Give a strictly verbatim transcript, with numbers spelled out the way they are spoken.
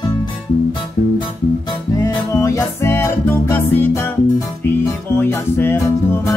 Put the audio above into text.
Te voy a hacer tu casita y voy a hacer tu